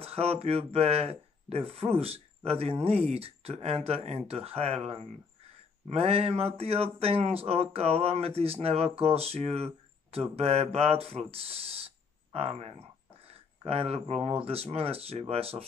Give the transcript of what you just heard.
Help you bear the fruits that you need to enter into heaven. May material things or calamities never cause you to bear bad fruits. Amen. Kindly promote this ministry by subscribing.